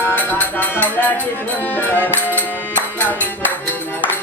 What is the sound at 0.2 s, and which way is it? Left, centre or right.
Speech, left.